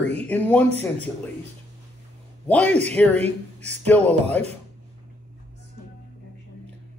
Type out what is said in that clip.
In one sense at least, why is Harry still alive? Snape protection.